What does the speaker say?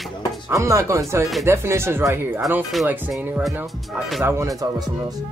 I'm not going to tell you. The definition is right here. I don't feel like saying it right now because I want to talk about something else.